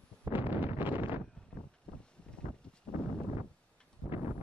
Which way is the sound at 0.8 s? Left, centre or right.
Right.